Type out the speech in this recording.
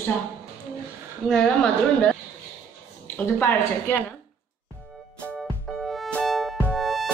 നല്ല മധുരമുണ്ട്. ഇത് പഴച്ചക്കയാണ്.